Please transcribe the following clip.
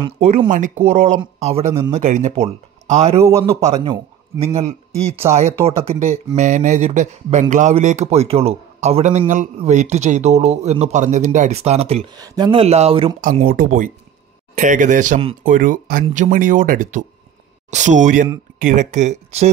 ഒരു മണിക്കൂറോളം അവിടെ നിന്ന് കഴിഞ്ഞപ്പോൾ ആരോ വന്നു പറഞ്ഞു, നിങ്ങൾ ഈ ചായത്തോട്ടത്തിന്റെ മാനേജറുടെ ബംഗ്ലാവിലേക്ക് പോയിക്കോളൂ, അവിടെ നിങ്ങൾ വെയിറ്റ് ചെയ്തോളൂ എന്ന് പറഞ്ഞതിന്റെ അടിസ്ഥാനത്തിൽ ഞങ്ങളെല്ലാവരും അങ്ങോട്ട് പോയി. ഏകദേശം ഒരു 5 മണിയോടടുത്തു. സൂര്യൻ കിഴക്ക്.